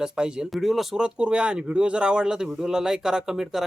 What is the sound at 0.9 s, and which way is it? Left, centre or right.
Speech, centre.